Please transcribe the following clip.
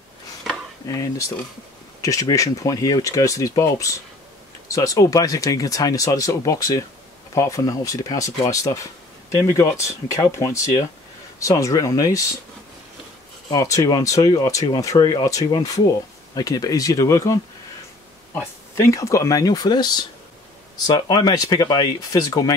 And this little distribution point here, which goes to these bulbs. So it's all basically contained inside this little box here, apart from obviously the power supply stuff. Then we got some cal points here. Someone's written on these. R212, R213, R214, making it a bit easier to work on. I think I've got a manual for this. So I managed to pick up a physical manual.